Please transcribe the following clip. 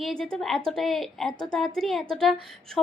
যেতে এতটা এত তাড়াতাড়ি এতটা।